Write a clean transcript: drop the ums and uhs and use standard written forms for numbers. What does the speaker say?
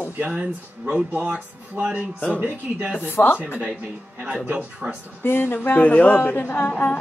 Guns, roadblocks, flooding. So Mickey doesn't intimidate me, and I don't trust him. Been around the world and I.